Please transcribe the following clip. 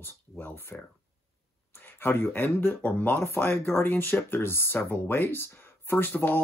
welfare. How do you end or modify a guardianship? There's several ways. First of all,